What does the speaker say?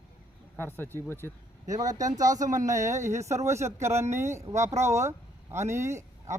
खर्चाची बचत. हे बघा, त्यांचं असं म्हणणं आहे, हे सर्व शेतकऱ्यांनी वापरावं आणि.